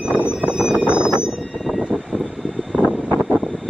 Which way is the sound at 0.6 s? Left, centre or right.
Right.